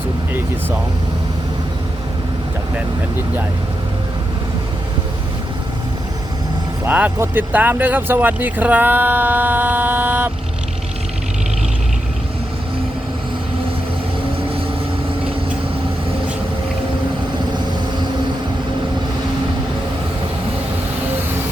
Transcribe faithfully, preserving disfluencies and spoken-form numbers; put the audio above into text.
ศูนย์ เอ สอง จากแดนแผ่นดินใหญ่ ฝากกดติดตามด้วยครับ สวัสดีครับ